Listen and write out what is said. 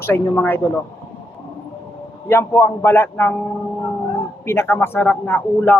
Sa inyo mga idol. Oh. Yan po ang balat ng pinakamasarap na ulam.